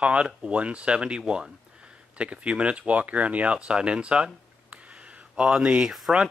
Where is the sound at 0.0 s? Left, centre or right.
Centre.